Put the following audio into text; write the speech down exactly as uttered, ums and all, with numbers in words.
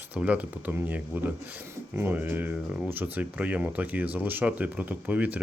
Вставляти потім ніяк буде. Ну і лучше цей проєм отак і залишати, проток повітря.